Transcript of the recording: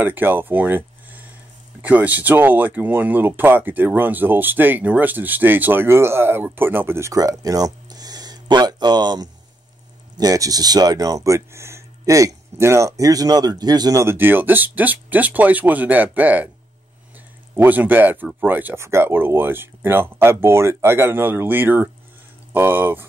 Of California, because it's all like in one little pocket that runs the whole state, and the rest of the state's like, we're putting up with this crap, you know. But yeah, it's just a side note. But hey, you know, here's another deal. This place wasn't that bad. It wasn't bad for the price. I forgot what it was. You know, I bought it. I got another liter of